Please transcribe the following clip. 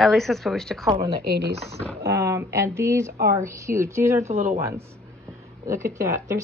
At least that's what we used to call them in the 80s. And these are huge. These aren't the little ones. Look at that. They're